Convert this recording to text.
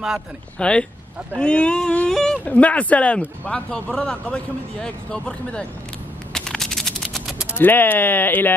Maantani. Hay, mac salaama. Waxaan tababaradan qabay ka mid yahay, tababar ka mid yahay. Laa ilaaha.